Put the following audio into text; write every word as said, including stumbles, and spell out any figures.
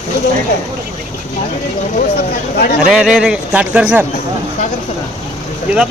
अरे अरे अरे, काटकर सर.